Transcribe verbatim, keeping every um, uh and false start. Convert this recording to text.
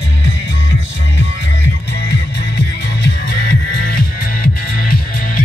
Ando rezando la Dios para repetirlo otra vez.